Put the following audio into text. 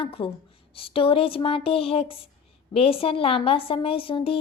નાખો. સ્ટોરેજ માટે હેક્સ: બેસન લાંબા સમય સુધી.